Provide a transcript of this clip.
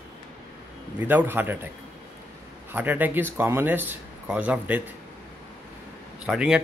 Without heart attack. Heart attack is commonest cause of death. Starting at